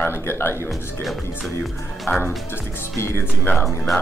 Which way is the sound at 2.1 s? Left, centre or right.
Left.